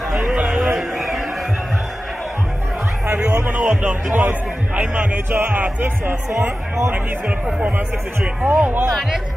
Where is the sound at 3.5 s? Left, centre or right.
Right.